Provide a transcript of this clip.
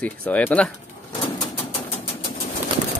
So eto na.